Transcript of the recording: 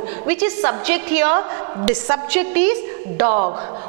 Which is subject here? The subject is dog.